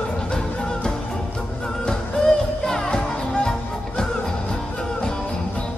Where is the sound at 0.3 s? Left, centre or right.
Centre.